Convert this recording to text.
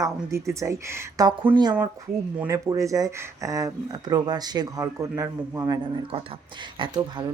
Round দিতে চাই, তখনই আমার খুব মনে পড়ে যায় প্রবাসে ঘরকন্যার মহুয়া ম্যাডামের কথা। এত ভালো।